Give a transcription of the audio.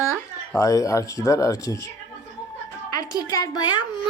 Hayır, erkekler erkek. Erkekler bayan mı?